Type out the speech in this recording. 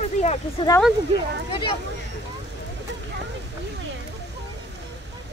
Okay, so that one's a giraffe.